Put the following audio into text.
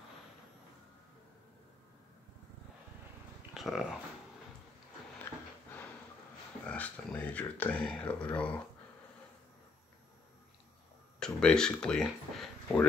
So that's the major thing of it all. So basically, where